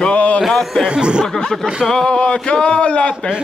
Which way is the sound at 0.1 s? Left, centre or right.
Left.